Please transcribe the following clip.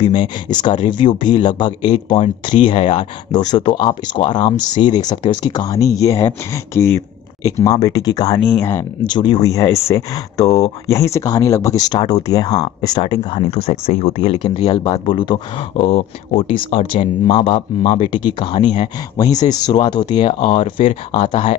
में इसका रिव्यू भी लगभग 8.3 है यार दोस्तों, तो आप इसको आराम से देख सकते हो। इसकी कहानी ये है कि एक माँ बेटी की कहानी है जुड़ी हुई है इससे, तो यहीं से कहानी लगभग स्टार्ट होती है। हाँ, स्टार्टिंग कहानी तो सेक्स से ही होती है, लेकिन रियल बात बोलूँ तो ओटिस और जेन माँ बाप माँ बेटी की कहानी है, वहीं से शुरुआत होती है। और फिर आता है।